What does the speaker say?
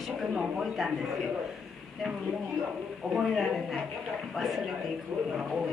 生懸命覚えたんですよ。でももう覚えられない。忘れていくことが多い。